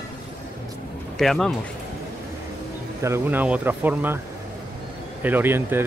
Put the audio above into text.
Que amamos de alguna u otra forma el oriente.